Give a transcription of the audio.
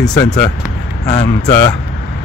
Centre, and